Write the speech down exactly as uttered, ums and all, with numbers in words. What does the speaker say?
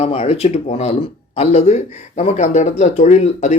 நாம் அழைச்சிட்டு போனாலும், அல்லது நமக்கு அந்த இடத்துல தொழில் அதிபர்.